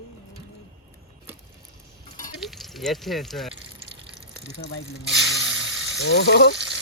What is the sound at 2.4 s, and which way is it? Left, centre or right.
Speech, centre.